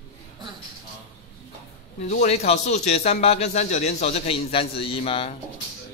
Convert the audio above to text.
如果你考数学，38跟39联手就可以赢31吗？